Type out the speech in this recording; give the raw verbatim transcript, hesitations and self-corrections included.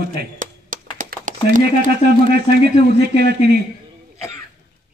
आहे. संजय काकाचा मग सांगितलं, उल्लेख केला त्यांनी.